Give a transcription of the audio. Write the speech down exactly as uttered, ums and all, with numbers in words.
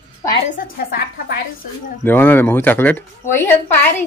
पारे से छह सात ठा पारे से। देवा ना महू चॉकलेट। वही है पारे।